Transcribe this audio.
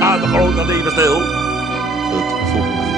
De Groot dat even stil. Tot volgende.